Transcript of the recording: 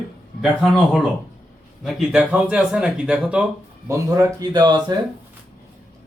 দেখানো হলো নাকি? দেখাও যে আছে নাকি? দেখো তো বন্ধুরা, কি দেওয়া আছে।